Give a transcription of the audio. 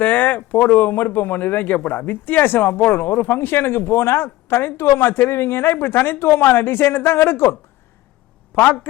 போடுவோம் எடுப்போம் நினைக்கப்படா, வித்தியாசமாக போடணும். ஒரு ஃபங்க்ஷனுக்கு போனால் தனித்துவமாக தெரிவிங்கன்னா இப்படி தனித்துவமான டிசைனை தான் எடுக்கணும். பார்க்க.